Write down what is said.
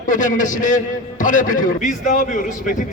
Ödenmesini talep ediyoruz. Biz ne yapıyoruz? Fethi.